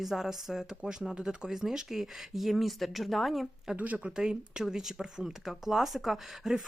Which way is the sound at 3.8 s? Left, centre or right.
Right.